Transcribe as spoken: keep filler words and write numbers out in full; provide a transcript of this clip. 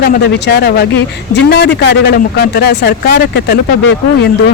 ಗ್ರಾಮದ ವಿಚಾರವಾಗಿ ಜಿಲ್ಲಾಧಿಕಾರಿಗಳ ಮುಖಾಂತರ ಸರ್ಕಾರಕ್ಕೆ ತಲುಪಬೇಕು ಎಂದು.